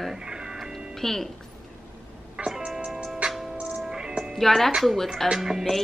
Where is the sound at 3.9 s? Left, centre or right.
Right.